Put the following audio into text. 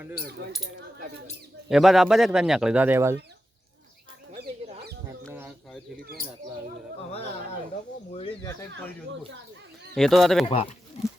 એ બાદ આ બાદ એક તને નીકળી દાદા એ બાજુ. એ તો ઉભા.